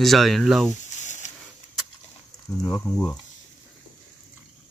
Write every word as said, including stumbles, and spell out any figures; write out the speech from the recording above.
Rời đến lâu. Nữa không vừa.